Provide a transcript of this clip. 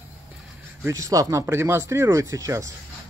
Вячеслав нам продемонстрирует сейчас.